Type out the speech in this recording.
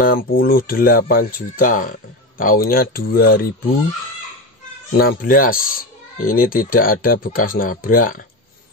68 juta, tahunnya 2016. Ini tidak ada bekas nabrak.